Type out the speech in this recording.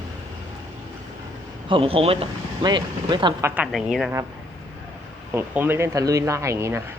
ผมคงไม่ทำประกัดอย่างนี้นะครับ ผมคงไม่เล่นทะลุยล่าอย่างนี้นะ